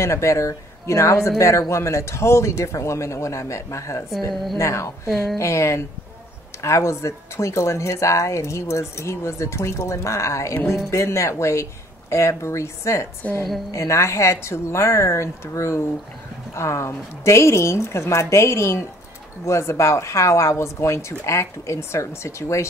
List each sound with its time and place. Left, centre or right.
0.0 s speech: left
4.3 s a woman's voice: centre
4.6 s speech: left